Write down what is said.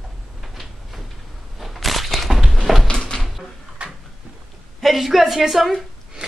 Hey, did you guys hear something?